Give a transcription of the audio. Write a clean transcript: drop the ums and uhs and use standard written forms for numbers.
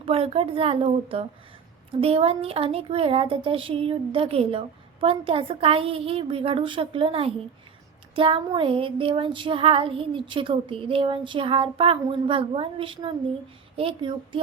बळकट झालं होतं. देवांनी अनेक वेळा त्याच्याशी युद्ध केलं, पण त्याचं काहीही बिघाडू शकलं नाही. त्यामुळे देवांची हार ही निश्चित होती. देवांची हार पाहून भगवान विष्णूंनी एक युक्ती.